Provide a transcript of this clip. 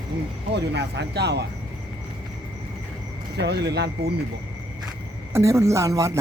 เขาอยู่หน้าศาลเจ้าอ่ะ ไม่ใช่เขาจะเล่นลานปูนนี่บ่ อันนี้มันลานวัดนะ